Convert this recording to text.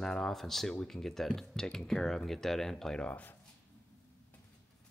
That off and see what we can get that taken care of and get that end plate off.